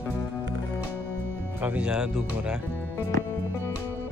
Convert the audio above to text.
काफ़ी ज़्यादा धूप हो रहा है।